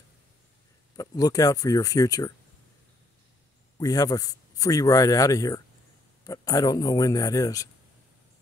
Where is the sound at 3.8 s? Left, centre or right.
Centre.